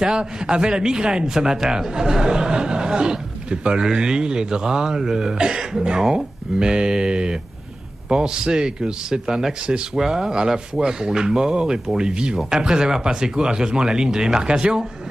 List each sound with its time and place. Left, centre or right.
0.2 s a man's voice: right